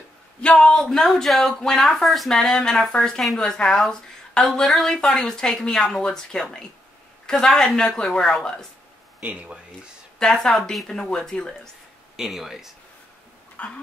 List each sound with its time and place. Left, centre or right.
0.4 s speech: centre
9.2 s speech: right
10.1 s speech: centre
12.2 s speech: centre
13.6 s dog: left